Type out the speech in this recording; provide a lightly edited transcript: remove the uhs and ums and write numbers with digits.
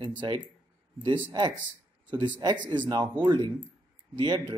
inside this x. So this x is now holding the address.